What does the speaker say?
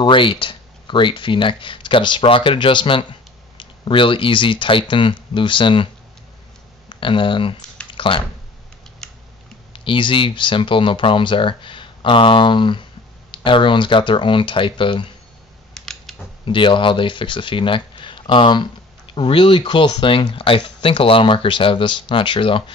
Great, great feedneck. It's got a sprocket adjustment, really easy, tighten, loosen, and then clamp. Easy, simple, no problems there. Everyone's got their own type of deal how they fix the feedneck. Really cool thing, I think a lot of markers have this, not sure though.